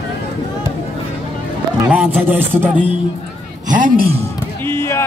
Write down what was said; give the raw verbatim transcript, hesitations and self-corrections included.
Pelan saja itu tadi Hamdi. Iya.